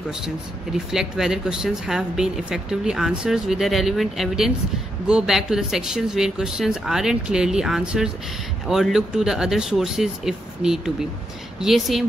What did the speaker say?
Questions. Reflect whether questions have been effectively answered with the relevant evidence. Go back to the sections where questions aren't clearly answered or look to the other sources if need to be. ये same.